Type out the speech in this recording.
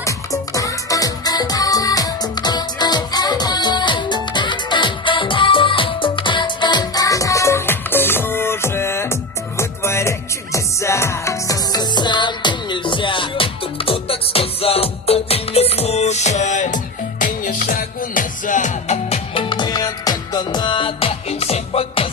Ну же, вытворяй чудеса. Сам нельзя, то кто так сказал? А ты не слушай и ни шагу назад. Момент, когда надо им всем показать.